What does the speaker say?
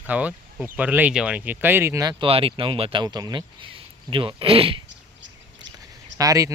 શાખાઓ ઉપર લઈ જવાની છે. કઈ રીતના? તો આ રીતના હું બતાવું તમને. જુઓ, આ રીતના.